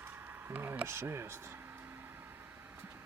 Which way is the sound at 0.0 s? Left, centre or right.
Right.